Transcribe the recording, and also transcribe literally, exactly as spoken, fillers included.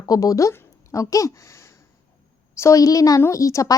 ಮಾಡ್ಕೋಬೋದು. Okay, so ಇಲ್ಲಿ ನಾನು ಈ ಚಪಾತಿ.